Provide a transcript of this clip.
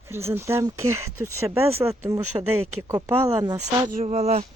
Хризантемки тут ще безлад, тому що деякі копала, насаджувала.